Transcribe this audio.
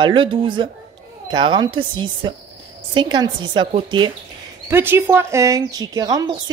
Le 12, 46, 56 à côté. Petit x1, ticket remboursé.